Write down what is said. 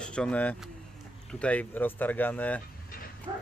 Zniszczone, tutaj roztargane.